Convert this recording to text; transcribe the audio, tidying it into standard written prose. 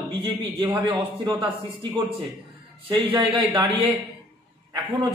BJP যেভাবে অস্থিরতা সৃষ্টি করছে, সেই জায়গায় দাঁড়িয়ে এখনও।